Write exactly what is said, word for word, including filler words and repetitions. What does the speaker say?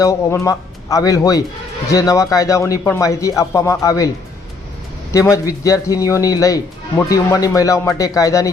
અમલમાં આવેલ હોય, જે નવા કાયદાઓની પણ માહિતી આપવામાં આવેલ. તેમજ વિદ્યાર્થીનીઓની લઈ મોટી ઉંમરની મહિલાઓ માટે કાયદાની.